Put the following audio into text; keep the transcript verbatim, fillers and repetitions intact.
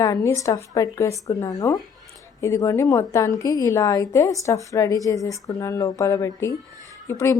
అన్నీ స్టఫ్ పెట్టుకేసుకున్నాను. ఇదిగోండి, మొత్తానికి ఇలా అయితే స్టఫ్ రెడీ చేసేసుకున్నాను లోపల పెట్టి. ఇప్పుడు.